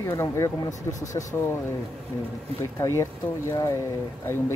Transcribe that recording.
Era como un sitio de suceso desde el punto de vista abierto, ya hay un